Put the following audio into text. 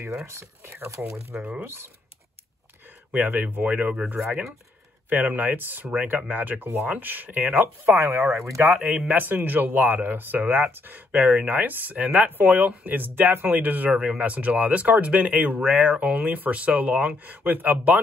Either, so careful with those. We have a Void Ogre Dragon, Phantom Knights, Rank Up Magic Launch, and up, finally, all right, we got a Messengelato, so that's very nice. And that foil is definitely deserving of Messengelato. This card's been a rare only for so long, with a bunch